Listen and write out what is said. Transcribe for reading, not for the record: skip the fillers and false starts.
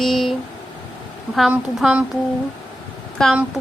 ভাম্পু ভাম্পু, কাম্পু।